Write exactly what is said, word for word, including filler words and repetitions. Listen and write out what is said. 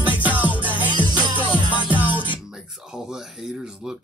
Makes all the haters look up. My dog Makes all the haters look.